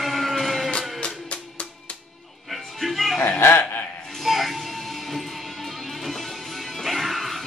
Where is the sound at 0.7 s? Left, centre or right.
Left.